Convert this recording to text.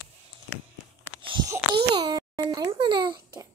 And I'm gonna get